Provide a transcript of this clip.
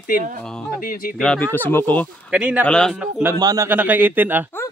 Oh. Pati yung si Grabe to si Moko. Kala, Kanina pa lang nakuha. nagmana ka na kay 18 ah.